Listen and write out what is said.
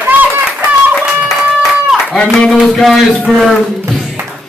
I've known those guys for